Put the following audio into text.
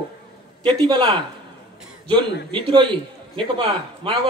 त्यति बेला जुन विद्रोही नेकपा माओवादी।